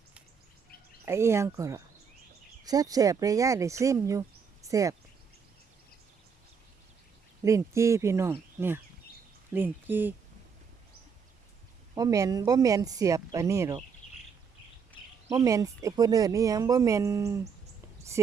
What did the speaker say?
ไอ้อิหยังก็ล่ะ แซ่บๆ เลย ยายได้ซิมอยู่ แซ่บ ลิ้นจี่พี่น้อง เนี่ย ลิ้นจี่ บ่แม่นเสียบอันนี้ดอก บ่แม่น เพิ่นเอิ้นอิหยัง บ่แม่น